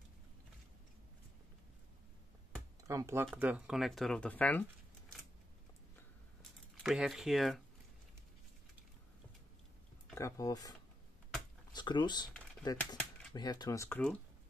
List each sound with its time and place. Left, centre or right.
2.8 s speech: centre
6.8 s speech: centre
10.1 s speech: centre
11.7 s speech: centre